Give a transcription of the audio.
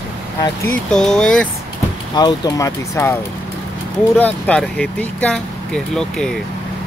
Aquí todo es automatizado. Pura tarjetica, que es lo que